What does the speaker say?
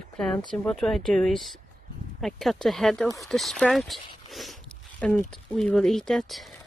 Plants, and what I do is I cut the head off the sprout and we will eat that.